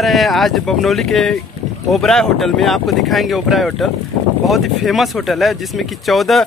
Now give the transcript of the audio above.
रहे हैं आज बमनौली के ओबराय होटल में, आपको दिखाएंगे ओबराय होटल। बहुत ही फेमस होटल है जिसमें कि 14